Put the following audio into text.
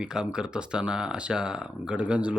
मी काम करत असताना अशा गडगंज.